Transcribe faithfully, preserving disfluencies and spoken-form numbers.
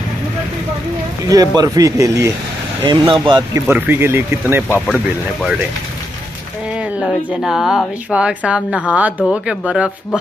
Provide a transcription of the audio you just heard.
ये बर्फ़ी के लिए, ऐमनाबाद की बर्फ़ी के लिए कितने पापड़ बेलने पड़ रहे हैं। लो जनाब, इशफाक साहब नहा धो के बर्फ।